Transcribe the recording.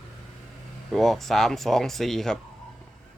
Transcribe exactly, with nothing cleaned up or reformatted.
ไปออกสามสองสี่ครับ